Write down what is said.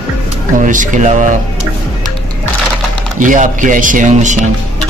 और इसके अलावा ये आपकी है शेविंग मशीन।